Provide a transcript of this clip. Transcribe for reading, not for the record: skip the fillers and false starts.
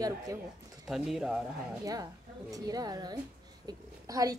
Garukeho. Tutanirara ahari. Ya, utirara. Hari.